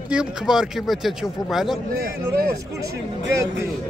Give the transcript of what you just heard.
اثنين كبار كما تشوفوا معنا. روس كلشي مقادي.